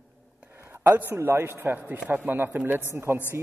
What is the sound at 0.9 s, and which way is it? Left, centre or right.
Speech, right.